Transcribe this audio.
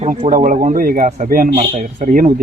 ಕೂಡ ಒಳಗೊಂಡು ಈಗ ಸಭೆಯನ್ನು ಮಾಡ್ತಾ ಇದ್ದಾರೆ ಸರ್, ಏನು ಉದ್ದೇಶ?